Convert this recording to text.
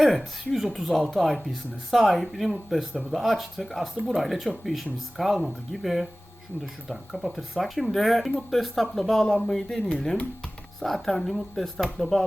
Evet, 136 IP'sine sahip. Remote Desktop'ı da açtık. Aslında burayla çok bir işimiz kalmadı gibi. Şunu da şuradan kapatırsak. Şimdi Remote Desktop'la bağlanmayı deneyelim. Zaten Remote Desktop'la